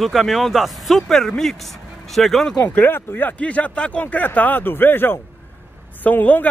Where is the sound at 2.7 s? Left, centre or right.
Left.